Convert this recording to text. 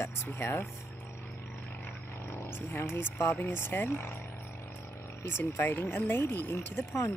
Ducks we have. See how he's bobbing his head? He's inviting a lady into the pond.